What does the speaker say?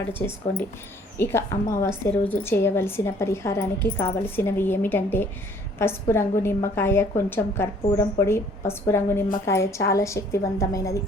చేసుకోండి. ఇక అమావాస్య రోజు చేయవలసిన పరిహారానికి కావలసినవి ఏమిటంటే పసుపు రంగు నిమ్మకాయ, కొంచెం కర్పూరం పొడి. పసుపు రంగు నిమ్మకాయ చాలా శక్తివంతమైనది.